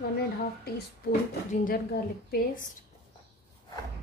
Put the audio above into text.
1.5 teaspoon ginger garlic paste.